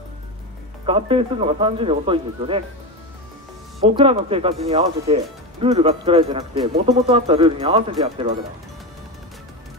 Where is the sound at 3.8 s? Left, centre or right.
Centre.